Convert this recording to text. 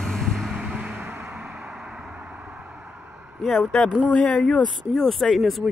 Yeah, with that blue hair, you a Satanist.